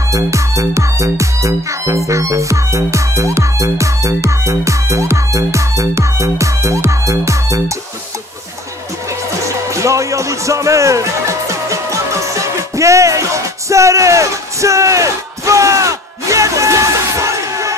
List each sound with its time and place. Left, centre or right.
0.1 s music: right
9.8 s music: right